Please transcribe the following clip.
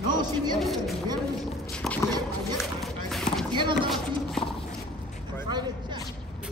No, sí viene el viernes. Ayer andaba aquí. Friday.